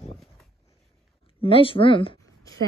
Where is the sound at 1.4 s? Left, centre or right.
Centre.